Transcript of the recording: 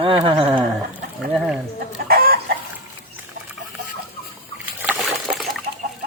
Ayan.